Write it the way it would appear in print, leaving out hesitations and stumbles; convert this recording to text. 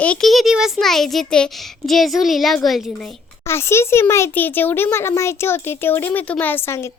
एकही दिवस नाही जिथे जेजुरीला गर्दी नाही. अशीच ही माहिती जेवढी मला माहिती होती तेवढी मी तुम्हाला सांगितली.